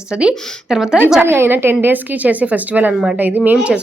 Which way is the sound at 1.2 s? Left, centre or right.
Right.